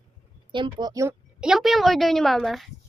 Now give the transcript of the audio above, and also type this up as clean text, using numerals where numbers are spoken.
Yan po yung order ni Mama.